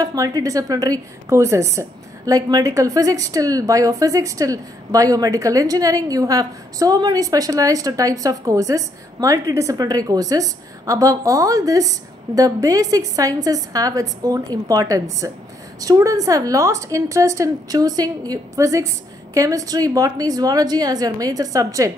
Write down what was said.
Of multidisciplinary courses like medical physics till biophysics till biomedical engineering. You have so many specialized types of courses, multidisciplinary courses. Above all this, the basic sciences have its own importance. Students have lost interest in choosing physics, chemistry, botany, zoology as your major subject.